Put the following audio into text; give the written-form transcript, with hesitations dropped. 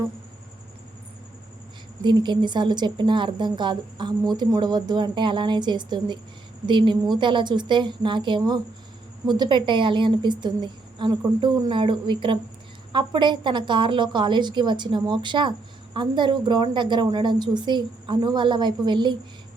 దీనికి ఎన్నిసార్లు చెప్పినా అర్థం కాదు. ఆ మూతి ముడవద్దు అంటే అలానే చేస్తుంది. దీన్ని మూతి అలా చూస్తే నాకేమో ముద్దు పెట్టేయాలి అనిపిస్తుంది అనుకుంటూ ఉన్నాడు విక్రమ్. అప్పుడే తన కారులో కాలేజీకి వచ్చిన మోక్ష అందరూ గ్రౌండ్ దగ్గర ఉండడం చూసి అను వాళ్ళ వైపు వెళ్ళి.